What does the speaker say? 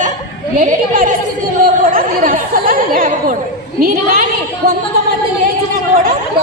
ఎట్టి పరిస్థితుల్లో కూడా మీరు అస్సలు లేవకూడదు. మీరు కానీ కొంతమంది లేచినా కూడా.